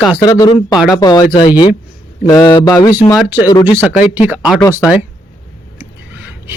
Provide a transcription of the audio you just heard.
कासरा धरून पाडा पळवायचा आहे. 22 मार्च रोजी सकाळी ठीक 8 वाजता आहे.